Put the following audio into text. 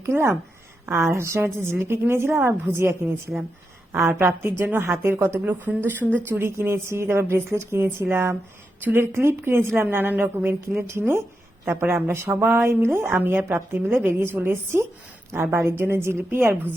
কিনলাম, আর আসার সময় হচ্ছে জিলিপি কিনেছিলাম আর ভুজিয়া কিনেছিলাম। আর প্রাপ্তির জন্য হাতের কতগুলো সুন্দর সুন্দর চুড়ি কিনেছি, তারপর ব্রেসলেট কিনেছিলাম, চুলের ক্লিপ কিনেছিলাম নানান রকমের কিনে ঠিনে। তারপরে আমরা সবাই মিলে, আমি আর প্রাপ্তি মিলে বেরিয়ে চলে এসেছি। আর বাড়ির জন্য জিলিপি আর ভুজিয়া।